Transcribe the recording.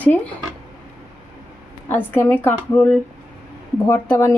আজকে আমি কাঁকরোল ভর্তা বানিয়ে।